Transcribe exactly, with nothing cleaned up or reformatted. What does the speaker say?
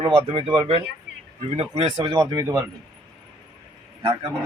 মাধ্যমে নিতে পারবেন, বিভিন্ন কুরিয়ার সার্ভিসের মাধ্যমে নিতে পারবেন। ঢাকার মধ্যে।